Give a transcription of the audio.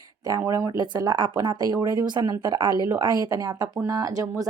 त्यामुळे म्हटलं चला, आपण आता एवढ्या दिवसानंतर आलेलो आहेत आणि आता पुन्हा जम्मू.